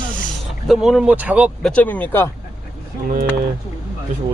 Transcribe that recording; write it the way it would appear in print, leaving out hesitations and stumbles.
그럼 오늘 뭐 작업 몇 점입니까? 오늘 95.